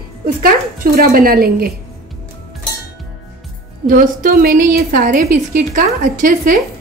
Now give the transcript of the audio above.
उसका चूरा बना लेंगे। दोस्तों, मैंने ये सारे बिस्किट का अच्छे से